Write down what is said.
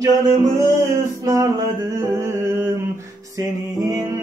Canımı ısmarladım senin.